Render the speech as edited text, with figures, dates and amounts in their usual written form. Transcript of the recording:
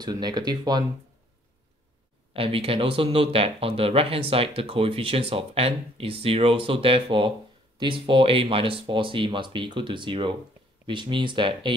To negative 1. And we can also note that on the right hand side, the coefficients of n is 0, so therefore this 4a minus 4c must be equal to 0, which means that a